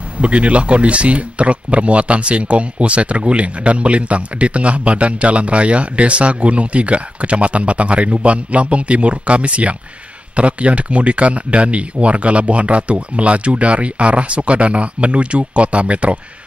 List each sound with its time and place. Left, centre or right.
0.2 s speech: right